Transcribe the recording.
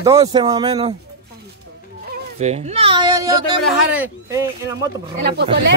12 más o menos. Sí. No, yo digo que voy a dejar en la moto. En la pozolera.